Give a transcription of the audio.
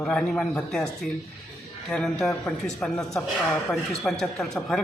राहणीमान भत्ते असतील, त्यानंतर 25-50चा, 25-75चा फरक.